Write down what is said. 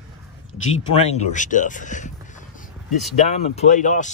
Jeep Wrangler stuff. This diamond plate also.